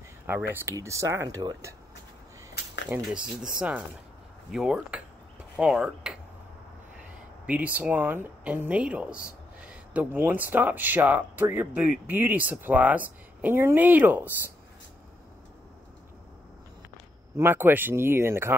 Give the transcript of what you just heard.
I rescued the sign to it. And this is the sign. York Park Beauty Salon and Needles. The one-stop shop for your beauty supplies and your needles. My question to you in the comments.